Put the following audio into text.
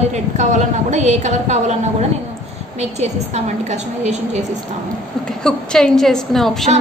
Red కావాలన్నా కూడా, ఏ colour కావాలన్నా కూడా నేను make చేసిస్తామండి, customization చేసిస్తాము. Okay, hook change చేసుకునే ఆప్షన్.